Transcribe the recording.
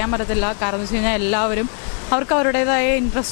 പറ്റത്തില്ല. കാരണം എന്ന് വെച്ച് കഴിഞ്ഞാൽ എല്ലാവരും അവർക്ക് അവരുടേതായ ഇൻട്രസ്റ്റ്.